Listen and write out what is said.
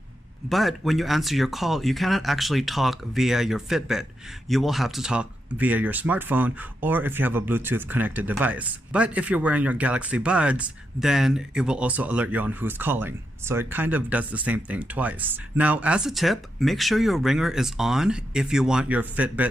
But when you answer your call, you cannot actually talk via your Fitbit. You will have to talk via your smartphone or if you have a Bluetooth connected device. But if you're wearing your Galaxy Buds, then it will also alert you on who's calling. So it kind of does the same thing twice. Now, as a tip, make sure your ringer is on if you want your Fitbit.